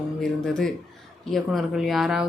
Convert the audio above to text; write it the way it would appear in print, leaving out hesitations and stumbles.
இருந்தது. இயக்குனர்கள் யாராவது.